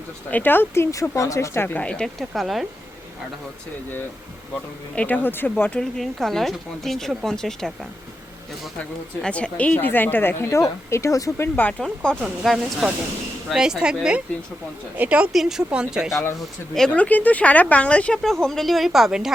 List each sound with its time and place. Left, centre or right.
0.3 s speech: left
1.6 s speech: left
1.9 s speech: centre
2.3 s speech: centre
4.9 s speech: left
5.8 s speech: centre
9.2 s speech: centre
10.5 s speech: left
11.3 s speech: left
12.2 s speech: centre
15.3 s speech: centre
16.9 s speech: centre